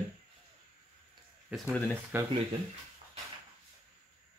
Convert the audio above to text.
Let's move to the next calculation.